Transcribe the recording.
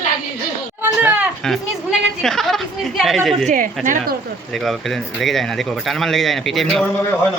বন্ধুরা, কিশমিশ ভুলে গেছি, আবার কিশমিশ দিয়ে আরেকবার এই যে, করছে। না, আচ্ছা, না, তোর। দেখো আবার ফেলে লেগে যায় না, দেখো আবার টান মান লেগে যায় না পেটে এমনি। হয় না।